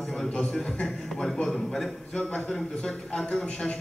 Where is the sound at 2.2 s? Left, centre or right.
Left.